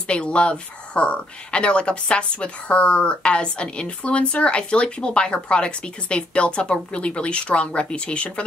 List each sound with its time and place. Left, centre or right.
0.0 s speech: left